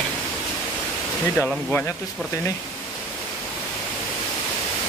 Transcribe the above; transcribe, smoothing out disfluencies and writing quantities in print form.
Ini dalam guanya tuh seperti ini.